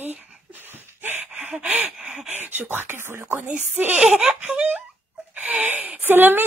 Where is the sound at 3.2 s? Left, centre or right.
Right.